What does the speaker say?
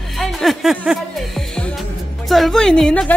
Chawlh vawi nihna kan.